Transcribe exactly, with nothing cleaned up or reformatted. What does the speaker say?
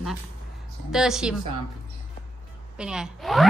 นะ เตอร์ชิม เป็นไง?